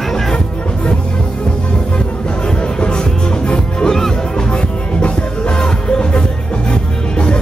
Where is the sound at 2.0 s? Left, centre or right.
Left.